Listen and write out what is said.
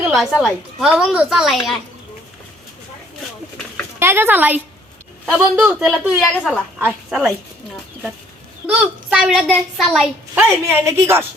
গেল, আয় চালাই। হ্যাঁ বন্ধু, চালাই আয়। আগে চালাই। এ বন্ধু, তাহলে তুই আগে চালা, আয় চালাই। বন্ধু, চাবিটা দে, চালাই। এই মিয়া, এনে কি কস?